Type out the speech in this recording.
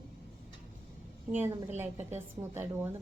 ഇങ്ങനെ നമ്മുടെ ലൈഫൊക്കെ സ്മൂത്തായിട്ട് പോകുന്നു.